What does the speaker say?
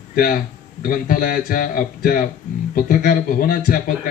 त्या ग्रंथालयाच्या, त्या पत्रकार भवनाचे आपण.